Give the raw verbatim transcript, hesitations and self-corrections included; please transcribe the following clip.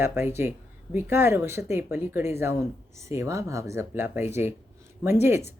पाहिजे. विकारवशते पलीकडे जाऊन सेवाभाव जपला पाहिजे. म्हणजेच.